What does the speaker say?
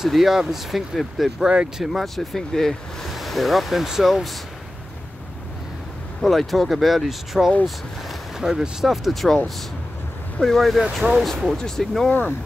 The Diavas think they brag too much. They think they're up themselves. All they talk about is trolls. Over stuff the trolls. What do you worry about trolls for? Just ignore them.